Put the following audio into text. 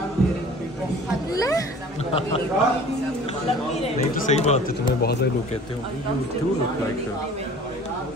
नहीं तो सही बात है, तुम्हें बहुत सारे लोग कहते होंगे you do look like her.